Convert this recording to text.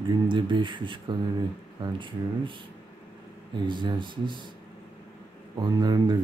Günde 500 kalori harcıyoruz. Egzersiz. Onların da.